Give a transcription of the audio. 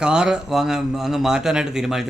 Car വാങ്ങാൻ അങ്ങ് മാറ്റാനായിട്ട് തീരുമാനിച്ചു.